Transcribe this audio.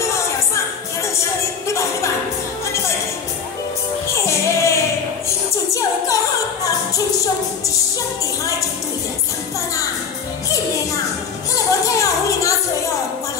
食啥？多谢你，你来你来，啊你来去。嘿，真正有够好啊！轻松一双伫遐一对的上班啊，紧的啦，咱若无退哦，夫人阿揣哦。